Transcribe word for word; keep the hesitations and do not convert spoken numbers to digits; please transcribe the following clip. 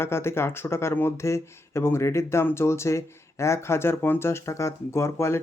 টাকা থেকে আটশো টাকার মধ্যে এবং রেডির দাম চলছে এক হাজার পঞ্চাশ টাকা গড় কোয়ালিটি।